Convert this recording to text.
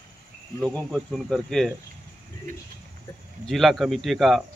लोगों को चुन करके जिला कमेटी का।